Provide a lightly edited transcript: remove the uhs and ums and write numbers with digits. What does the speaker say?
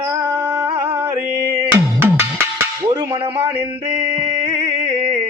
ஒரு மனமா நின்று.